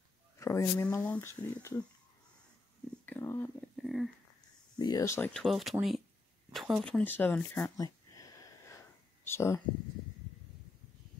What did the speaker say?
Probably gonna be my longest video too. Got all that back there. But yeah, it's like 12:27 currently. So.